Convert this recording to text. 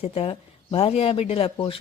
భార్యాబిడ్డల పోషణ.